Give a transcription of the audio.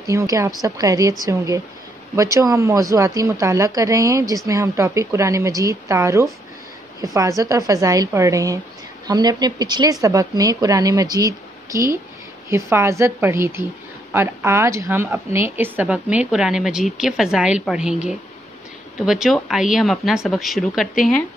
हूँ कि आप सब खैरियत से होंगे। बच्चों, हम मौज़ूआती मुताला कर रहे हैं जिसमें हम टॉपिक कुरान मजीद, तारुफ़, हिफाज़त और फ़ज़ाइल पढ़ रहे हैं। हमने अपने पिछले सबक में कुरान मजीद की हिफाज़त पढ़ी थी और आज हम अपने इस सबक में कुरान मजीद के फ़ज़ाइल पढ़ेंगे। तो बच्चों, आइए हम अपना सबक शुरू करते हैं।